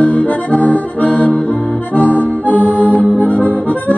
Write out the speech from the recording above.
(no speech)